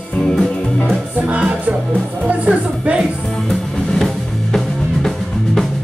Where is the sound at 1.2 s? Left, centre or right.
Right.